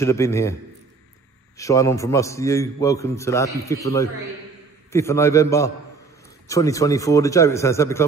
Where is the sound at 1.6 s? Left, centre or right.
Centre.